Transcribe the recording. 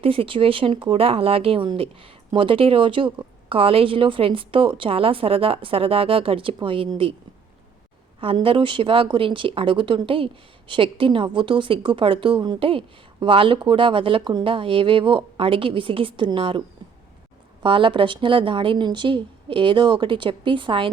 Situation కూడా అలాగే ఉంది. మొదటి రోజు కాలేజీలో ఫ్రెండ్స్తో చాలా సరదా సరదాగా గడిచిపోయింది. అందరూ శివ గురించి అడుగుతుంటే శక్తి నవ్వుతూ సిగ్గుపడుతూ ఉంటే వాళ్ళు కూడా వదలకుండా ఏవేవో అడిగి విసిగిస్తున్నారు. వాళ్ళ ప్రశ్నల దాడి నుంచి ఏదో ఒకటి చెప్పి సాయంత్రం.